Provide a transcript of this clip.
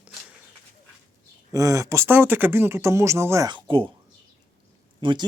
Поставити кабіну тут можна легко. Ну.